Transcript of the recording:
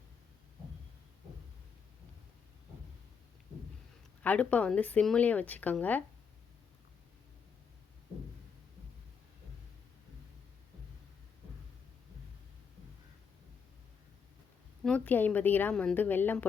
அடுப்பை வந்து சிம்மிலே வச்சுக்கோங்க. 150 கிராம் வந்து வெல்லம்.